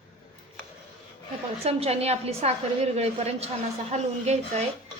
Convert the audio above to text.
हे बघा, चमच्याने आपली साखर विरघळेपर्यंत छान असं हलवून घ्यायचं आहे.